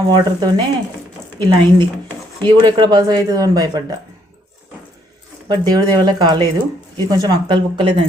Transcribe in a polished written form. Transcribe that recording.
వాటర్తోనే ఇలా అయింది. ఇది కూడా ఎక్కడ పలసగా అవుతుందో అని భయపడ్డా, బట్ దేవుడి దయ వల్ల కాలేదు. ఇది కొంచెం అక్కలు బుక్కలేదు.